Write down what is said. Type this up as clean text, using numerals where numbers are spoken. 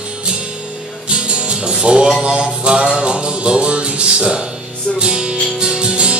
A 4-alarm fire on the Lower East Side.